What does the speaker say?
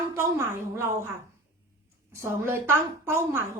เป้าหมายของเราค่ะ สองเลยตั้งเป้าหมายของ